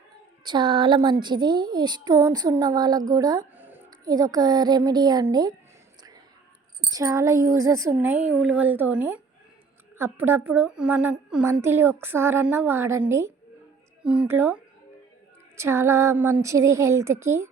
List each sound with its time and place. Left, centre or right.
0.4 s a woman's voice: centre
6.9 s a woman's voice: centre